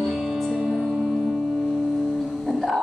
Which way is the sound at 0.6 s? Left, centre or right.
Centre.